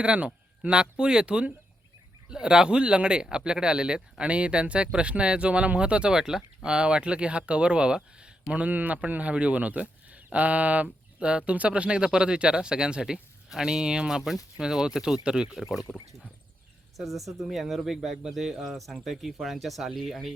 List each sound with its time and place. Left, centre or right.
0.0 s speech: right
17.0 s speech: centre